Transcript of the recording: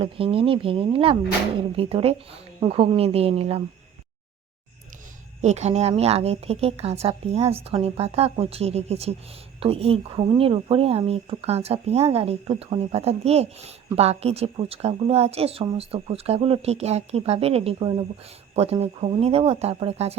ভেঙে নিলাম, নিয়ে এর ভিতরে ঘুগনি দিয়ে নিলাম। এখানে আমি আগে থেকে কাঁচা পেঁয়াজ, ধনেপাতা কুচিয়ে রেখেছি। তো এই ঘুগনির উপরে আমি একটু কাঁচা পেঁয়াজ আর একটু ধনেপাতা দিয়ে বাকি যে ফুচকাগুলো আছে সমস্ত ফুচকাগুলো ঠিক একইভাবে রেডি করে নেব। প্রথমে ঘুগনি দেবো, তারপরে কাঁচা।